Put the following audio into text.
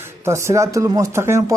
তা সিরাতুল মুস্তাকিম।